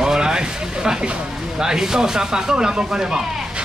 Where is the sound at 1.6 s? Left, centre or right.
Centre.